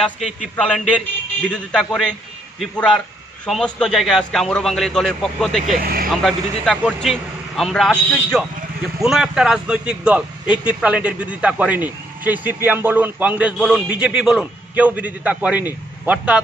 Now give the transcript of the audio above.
আজকে এই তিপ্রাল্যান্ডের বিরোধিতা করে ত্রিপুরার সমস্ত জায়গায় আজকে আমরা বাঙালি দলের পক্ষ থেকে আমরা বিরোধিতা করছি। আমরা আশ্চর্য যে কোনো একটা রাজনৈতিক দল এই তিপ্রাল্যান্ডের বিরোধিতা করেনি। সেই সিপিএম বলুন, কংগ্রেস বলুন, বিজেপি বলুন, কেউ বিরোধিতা করেনি। অর্থাৎ।